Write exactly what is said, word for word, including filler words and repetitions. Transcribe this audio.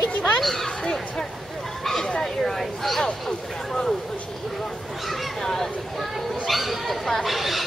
You one? Wait, is that your Oh, oh, oh, no, that's okay.